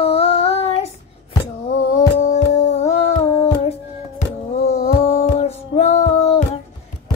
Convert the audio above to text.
Floors, floors, roar.